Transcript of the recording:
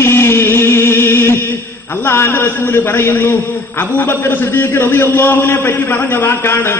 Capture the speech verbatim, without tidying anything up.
അള്ളാന്റെ റസൂല് പറയുന്നു, അബൂബക്കർ സിദ്ദീഖ് റളിയല്ലാഹുവിനെ പറ്റി പറഞ്ഞ വാക്കാണ്.